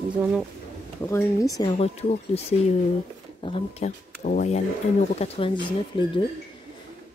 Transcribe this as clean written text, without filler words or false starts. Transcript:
Ils en ont remis, c'est un retour de ces ramequins Royal, 1,99 € les deux.